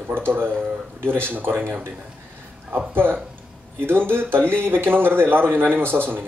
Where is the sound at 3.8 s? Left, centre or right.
Right.